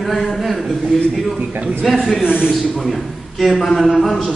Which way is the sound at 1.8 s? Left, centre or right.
Centre.